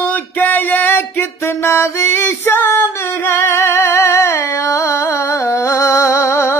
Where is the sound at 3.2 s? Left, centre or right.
Left.